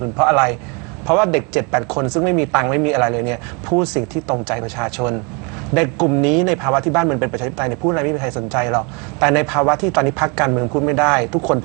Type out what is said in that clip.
เพราะอะไร เพราะว่าเด็ก 7-8 คนซึ่งไม่มีตังค์ไม่มีอะไรเลยเนี่ยพูดสิ่งที่ตรงใจประชาชน เด็กกลุ่มนี้ในภาวะที่บ้านเมืองเป็นประชาธิปไตยเนี่ยพูดอะไรไม่มีใครสนใจหรอกแต่ในภาวะที่ตอนนี้พรรคการเมืองพูดไม่ได้ ทุกคน